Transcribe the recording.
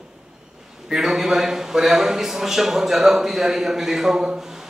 पेड़ों के बारे में, पर्यावरण की समस्या बहुत ज्यादा होती जा रही है, आपने देखा होगा।